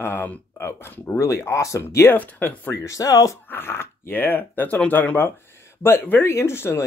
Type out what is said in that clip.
A really awesome gift for yourself. Yeah, that's what I'm talking about. But very interestingly,